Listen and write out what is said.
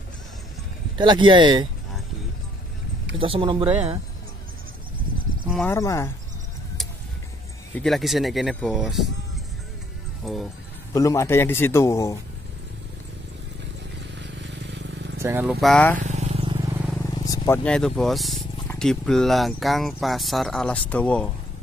Ada lagi ya. Lagi. Kita semua nomor ya. Mar mah. Iki lagi sini kene, Bos. Oh, belum ada yang di situ. Jangan lupa spotnya itu, Bos, di belakang Pasar Alas Dowo.